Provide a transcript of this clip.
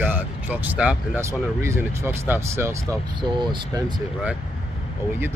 The truck stop, and that's one of the reasons the truck stop sells stuff so expensive, right? But when you